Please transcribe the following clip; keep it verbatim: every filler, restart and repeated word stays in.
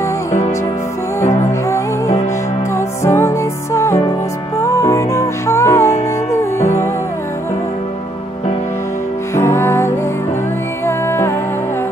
Manger filled with hay, God's only Son was born, oh hallelujah. Hallelujah.